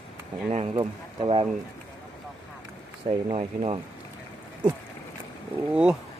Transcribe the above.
หอยนางรม แต่ว่ามันใส่น้อยพี่น้อง โอ้